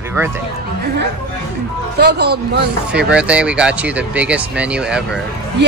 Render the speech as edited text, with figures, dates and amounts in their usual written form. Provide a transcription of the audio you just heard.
Happy birthday. So-called month. For your birthday, we got you the biggest menu ever.